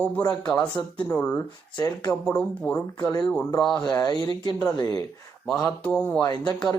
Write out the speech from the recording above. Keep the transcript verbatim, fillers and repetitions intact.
கோபுர கலசத்தினுள் சேர்க்கப்படும் பொருட்களில் ஒன்றாக இருக்கின்றது. மகத்துவம் வாய்ந்த கற்கள்.